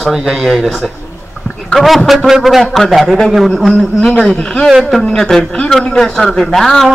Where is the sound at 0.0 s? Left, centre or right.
Centre.